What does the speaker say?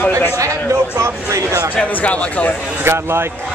I have no problem with Lady Gaga. Chandler's got like color. Godlike.